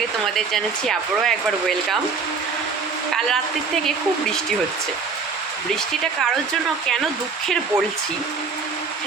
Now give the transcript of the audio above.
তোমাদের জানাচ্ছি আবারও একবার welcome. কাল রাত্রির থেকে খুব বৃষ্টি হচ্ছে। বৃষ্টিটা কারোর জন্য কেন দুঃখের বলছি,